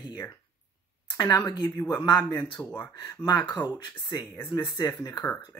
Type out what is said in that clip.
Here. And I'm going to give you what my mentor, my coach says, Miss Stephanie Kirkland.